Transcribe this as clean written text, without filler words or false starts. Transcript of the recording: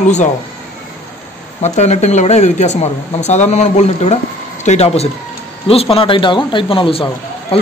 Loose ஆகும். மற்ற நெட்டுங்களை விட இது வித்தியாசமாக இருக்கும். நம்ம சாதாரணமான போல் நெட்டை விட straight opposite. Loose பண்ணால் டைட் ஆகும், டைட் பண்ணால் லூஸ் ஆகும்.